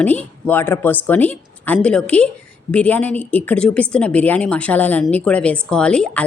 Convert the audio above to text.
Water పోసుకొని అందులోకి బిర్యానీని ఇక్కడ చూపిస్తున్న బిర్యానీ మసాలాలన్నీ కూడా వేసుకోవాలి.